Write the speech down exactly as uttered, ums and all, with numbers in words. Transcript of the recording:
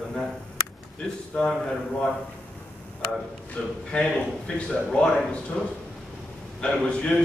Than that. This stone had a right, uh, the handle fixed at right angles to it, and it was used.